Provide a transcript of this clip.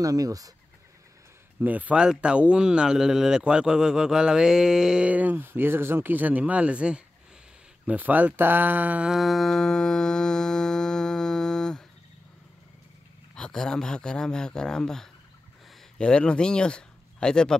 Amigos. Me falta una. ¿Cuál? A ver. Y eso que son 15 animales, ¿eh? Me falta... Ah, caramba, ah, caramba, ah, caramba. Y a ver los niños. Ahí está el papá.